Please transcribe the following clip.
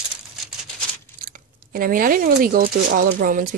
And I mean, I didn't really go through all of Romans.